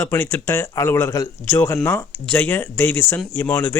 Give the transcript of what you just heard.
பணித்திட்ட அலுவலர்கள் ஜோகன்னா, ஜெய, Davisson, Emmanuel.